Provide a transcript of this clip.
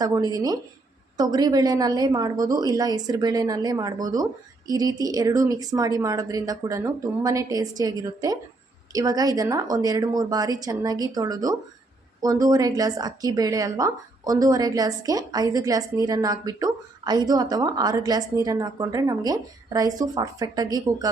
ತಗೊಂಡಿದ್ದೀನಿ. ತೊಗರಿಬೇಳೆನಲ್ಲೇ ಮಾಡ್ಬೋದು, ಇಲ್ಲ ಹೆಸರುಬೇಳೆನಲ್ಲೇ ಮಾಡ್ಬೋದು. ಈ ರೀತಿ ಎರಡೂ ಮಿಕ್ಸ್ ಮಾಡಿ ಮಾಡೋದ್ರಿಂದ ಕೂಡ ತುಂಬಾ ಟೇಸ್ಟಿಯಾಗಿರುತ್ತೆ. ಇವಾಗ ಇದನ್ನು ಒಂದು 2-3 ಬಾರಿ ಚೆನ್ನಾಗಿ ತೊಳೆದು 1.5 ಗ್ಲಾಸ್ ಅಕ್ಕಿ ಬೇಳೆ ಅಲ್ವಾ, 1.5 ಗ್ಲಾಸ್ಗೆ 5 ಗ್ಲಾಸ್ ನೀರನ್ನು ಹಾಕ್ಬಿಟ್ಟು 5 ಅಥವಾ 6 ಗ್ಲಾಸ್ ನೀರನ್ನು ಹಾಕ್ಕೊಂಡ್ರೆ ನಮಗೆ ರೈಸು ಪರ್ಫೆಕ್ಟಾಗಿ ಕುಕ್.